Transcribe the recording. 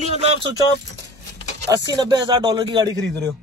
मतलब आप सोचो आप 80-90 हजार डॉलर की गाड़ी खरीद रहे हो।